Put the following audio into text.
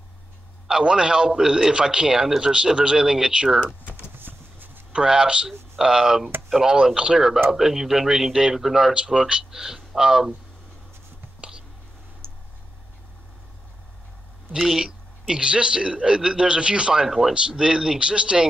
I want to help if I can, if there's anything that you're perhaps at all unclear about. If you've been reading David Bernard's books, there's a few fine points. The existing